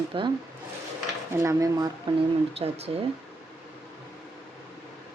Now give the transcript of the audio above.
இப்போ எல்லாமே மார்க் பண்ணி முடிச்சாச்சு.